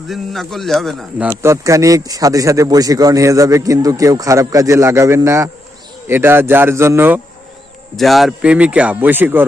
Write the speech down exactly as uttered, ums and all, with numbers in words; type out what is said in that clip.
দিন না করলে হবে না। না, তৎক্ষণিক সাথে সাথে বশীকরণ হয়ে যাবে, কিন্তু কেউ খারাপ কাজে লাগাবেন না। এটা যার জন্য, যার প্রেমিকা বশীকরণ।